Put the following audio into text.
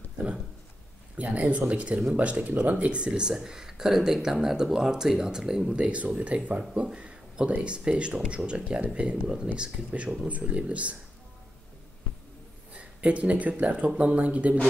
Değil mi? Yani en sondaki terimin baştaki oran eksilisi. Kareli denklemlerde bu artıydı hatırlayın. Burada eksi oluyor. Tek fark bu. O da eksi p eşit olmuş olacak. Yani p'nin buradan eksi 45 olduğunu söyleyebiliriz. Evet, yine kökler toplamından gidebiliriz.